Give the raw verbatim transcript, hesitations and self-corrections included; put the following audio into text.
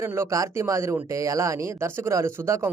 లో కార్తీ మాదిరి ఉంటే ఎలా అని దర్శకురాలు సుధా.